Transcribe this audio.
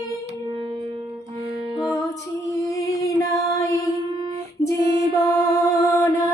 অচেনাই জীবন।